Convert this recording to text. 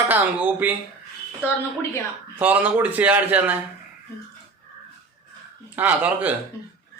നമുക്ക് കുപ്പി തുറന്ന് കുടിക്കണം. തുറന്ന് കുടിച്ച് അടിച്ചെന്നെ. ആ തുറക്ക്.